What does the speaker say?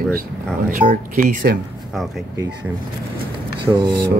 Okay. On short, KSM. Okay, KSM. So,